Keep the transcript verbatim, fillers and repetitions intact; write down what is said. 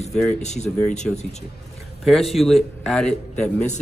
Very, she's a very chill teacher. Paris Hewlett added that Missus